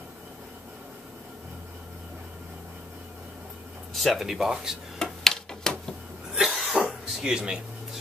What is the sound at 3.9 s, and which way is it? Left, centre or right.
Speech, centre.